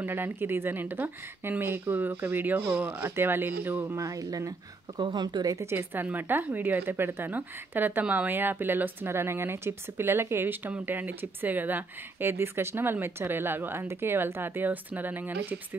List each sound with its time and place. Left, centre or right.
0.0 s speech: right
3.8 s speech: right
4.9 s speech: right
5.5 s speech: right
6.1 s speech: right